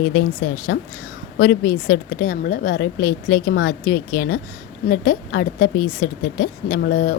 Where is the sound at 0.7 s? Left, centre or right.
Left.